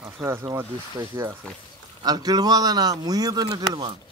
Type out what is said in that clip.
আছে আছে, আমার দিস পাইছি আছে। আর টের পাওয়া যায় না, মুইয়ে তো টের পান।